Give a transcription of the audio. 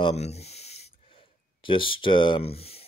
Just